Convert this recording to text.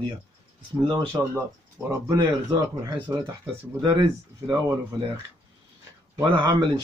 بسم الله ما شاء الله، وربنا يرزقك من حيث لا تحتسب، وده رزق في الأول وفي الآخر. وأنا هعمل ان